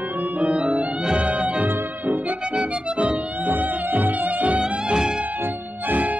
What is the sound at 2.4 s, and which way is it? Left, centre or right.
Music, right.